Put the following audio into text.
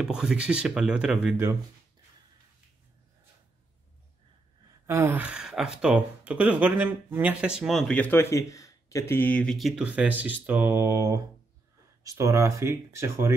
Που έχω δείξει σε παλαιότερα βίντεο. Αχ, αυτό. Το God of War είναι μια θέση μόνο του, γι' αυτό έχει και τη δική του θέση στο ράφι, ξεχωρίζει.